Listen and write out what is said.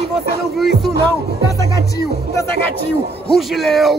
Você não viu isso não. Dança gatinho, dança gatinho, ruge leão.